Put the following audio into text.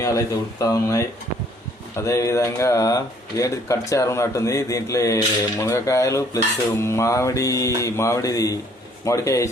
అయితే ఉడుకుతూ ఉన్నాయి. అదేవిధంగా ఇదేంటి కట్చారు ఉన్నట్టుంది. దీంట్లో మునగకాయలు ప్లస్ మామిడికాయ.